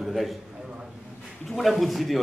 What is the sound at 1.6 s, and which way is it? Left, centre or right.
Speech, centre.